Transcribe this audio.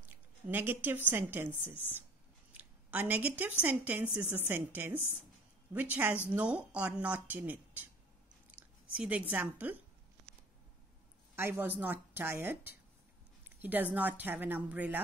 Negative sentences. A negative sentence is a sentence which has no or not in it. See the example. I was not tired. He does not have an umbrella.